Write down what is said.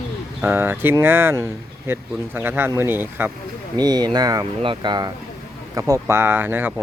ทีมงานเฮ็ดบุญสังฆทานมื้อนี้ครับ มีน้ำแล้วก็ กระเพาะปลานะครับผม